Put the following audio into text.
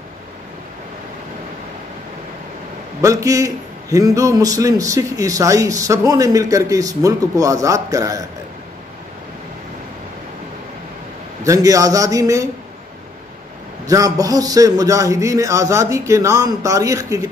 बल्कि हिंदू, मुस्लिम, सिख, ईसाई सबों ने मिलकर के इस मुल्क को आज़ाद कराया है। जंग आज़ादी में जहां बहुत से मुजाहिदीन आज़ादी के नाम तारीख़ की।